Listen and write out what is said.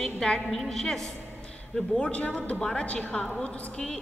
Make that mean yes. Robot जो है वो दोबारा चीखा, वो उसकी।